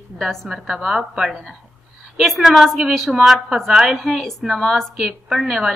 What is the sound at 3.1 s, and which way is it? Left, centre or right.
A woman's voice, centre.